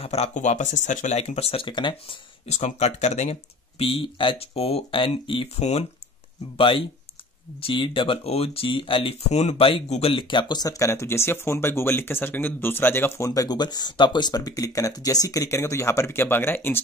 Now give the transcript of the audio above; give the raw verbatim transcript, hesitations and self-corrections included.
यहाँ पर आपको वापस से सर्च वाले आइकन पर सर्च करना है। इसको हम कट कर देंगे, P H O N E phone by G double O G L E phone by Google लिख के आपको सर्च करना है। तो जैसे आप फोन बाय गूगल लिख के सर्च करेंगे तो दूसरा आ जाएगा फोन बाय गूगल, तो आपको इस पर भी क्लिक करना है। तो जैसे ही क्लिक करेंगे तो यहाँ पर भी क्या मांग रहा है,